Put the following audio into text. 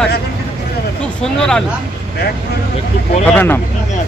খুব সুন্দর আলু। আপনার নাম?